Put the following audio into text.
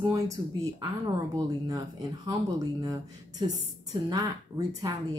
Going to be honorable enough and humble enough to not retaliate.